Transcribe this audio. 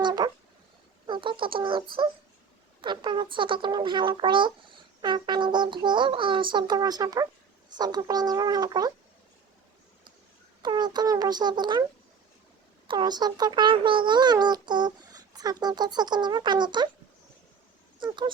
নেব। এটা কেটে নিয়েছি। তারপর হচ্ছে এটাকে আমি ভালো করে পানি দিয়ে ধুয়ে সেদ্ধ বসাবো, সেদ্ধ করে নেব ভালো করে। তো এটা আমি বসিয়ে দিলাম। তো সেদ্ধ করা হয়ে গেলে আমি একটি ছাঁকনিতে ছেঁকে নেব পানিটা। তো।